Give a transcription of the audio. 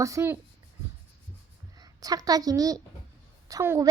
것은 착각이니.